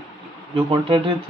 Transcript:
ଯେଉଁ କଣ୍ଟ୍ରାକ୍ଟରେ।